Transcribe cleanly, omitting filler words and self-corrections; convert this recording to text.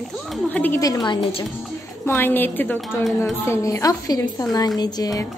Tamam mı? Hadi gidelim anneciğim. Muayene etti doktorunun seni. Aferin sana anneciğim.